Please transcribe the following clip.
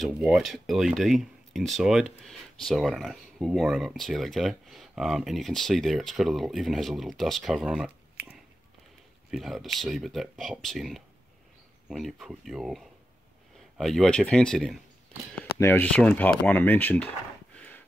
A white LED inside, so I don't know, we'll wire them up and see how they go. And you can see there it's got a little, even has a little dust cover on it. A bit hard to see, but that pops in when you put your UHF handset in. Now, as you saw in part one, I mentioned